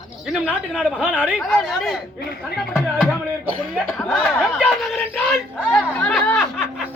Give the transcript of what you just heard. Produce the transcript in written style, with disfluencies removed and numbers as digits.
இன்னும் நாட்டுக்கு நாடு மகாநாடு, இன்னும் கண்டபடி அறியாமல் இருக்கக்கூடிய எம்ஜிஆர் நகர் என்றால்.